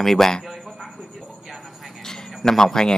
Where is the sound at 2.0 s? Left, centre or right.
Centre.